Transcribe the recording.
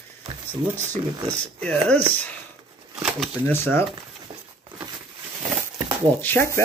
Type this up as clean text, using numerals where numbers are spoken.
So let's see what this is. Open this up. Well, check that.